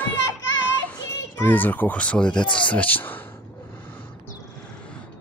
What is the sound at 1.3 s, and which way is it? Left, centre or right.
Speech, left.